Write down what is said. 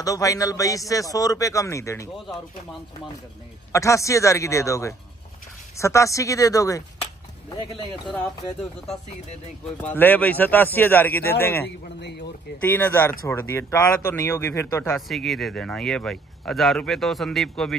दो फाइनल भाई, इससे 100 रुपए कम नहीं देनी। 2000 रुपए मान सम्मान कर देंगे। 88,000 की दे दोगे? 87 की दे दोगे? देख लेंगे सर, आप कह दो 87 की दे देंगे, कोई बात। ले भाई, 87,000 की दे देंगे। और 3000 छोड़ दिए, टाल तो नहीं होगी फिर तो 88 की दे देना। ये भाई 1000 रुपये तो संदीप को भी।